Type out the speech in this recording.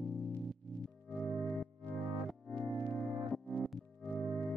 (no speech)